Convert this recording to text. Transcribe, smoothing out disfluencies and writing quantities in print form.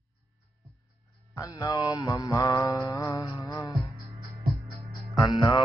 I know my mom. I know.